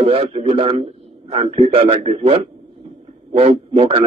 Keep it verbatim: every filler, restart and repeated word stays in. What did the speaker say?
We are civilian and things are like this. Well, well, more can.